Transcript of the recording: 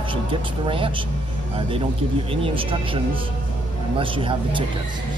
Actually get to the ranch. They don't give you any instructions unless you have the tickets.